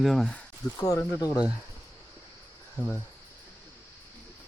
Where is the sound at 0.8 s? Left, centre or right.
Left.